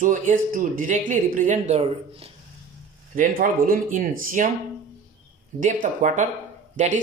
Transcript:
So as to directly represent the rainfall volume in cm depth of water, that is.